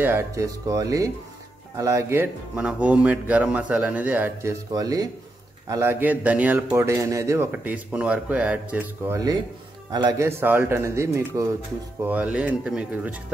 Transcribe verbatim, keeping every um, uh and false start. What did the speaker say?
Add చేసుకోవాలి. అలాగే మన హోమ్ మేడ్ గరం మసాలా అనేది యాడ్ చేసుకోవాలి. అలాగే ధనియాల పొడి అనేది ఒక టీ స్పూన్ వరకు యాడ్ చేసుకోవాలి. అలాగే సాల్ట్ అనేది మీకు చూసుకోవాలి, ఎంత మీకు రుచికి.